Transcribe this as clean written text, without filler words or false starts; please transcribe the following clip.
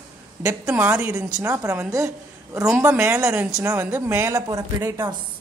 Depth மாறி இருந்துச்சுன்னா, அப்புறம் வந்து ரொம்ப மேலே இருந்துச்சுன்னா வந்து மேலே போகிற பிடேட்டார்ஸ்.